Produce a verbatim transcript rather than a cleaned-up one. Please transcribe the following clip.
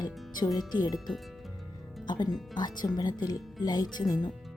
ചുഴറ്റിയെടുത്തു. അവൻ ആ ചുംബനത്തിൽ ലയിച്ചു നിന്നു.